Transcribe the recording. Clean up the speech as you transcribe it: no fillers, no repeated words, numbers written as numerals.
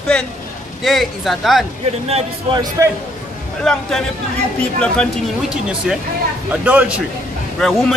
Spent, day is at hand. Yeah, the night is far spent. A long time you people are continuing wickedness, yeah? Adultery. Right, woman.